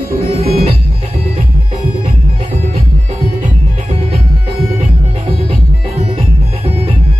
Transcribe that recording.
(no speech)